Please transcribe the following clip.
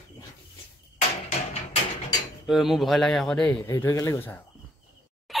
ঐ, মোৰ ভয় লাগে আকৌ দেই, এৰি থৈ কেলৈ গৈছা?